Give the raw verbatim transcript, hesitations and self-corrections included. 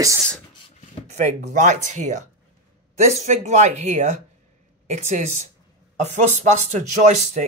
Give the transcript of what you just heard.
This thing right here. This thing right here, it is a Thrustmaster joystick.